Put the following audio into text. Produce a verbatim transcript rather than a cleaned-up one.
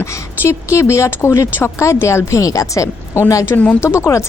চিপকে বিরাট কোহলির ছক্কায় দেয়াল ভেঙে গেছে। অন্য একজন মন্তব্য করেছেন।